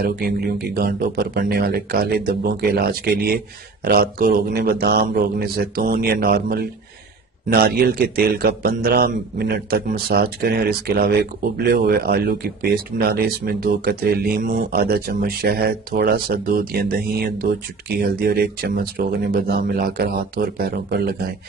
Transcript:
पैरों की उंगलियों की गांठों पर पड़ने वाले काले धब्बों के इलाज के लिए रात को रोगन बादाम, रोगन जैतून या नॉर्मल नारियल के तेल का 15 मिनट तक मसाज करें और इसके अलावा एक उबले हुए आलू की पेस्ट बना लें। इसमें 2 कतरे लीमू, आधा चम्मच शहद, थोड़ा सा दूध या दही या 2 चुटकी हल्दी और 1 चम्मच रोगन बादाम मिलाकर हाथों और पैरों पर लगाएं।